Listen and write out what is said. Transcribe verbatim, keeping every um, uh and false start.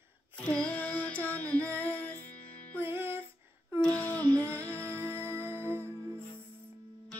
Fell down on earth with romance.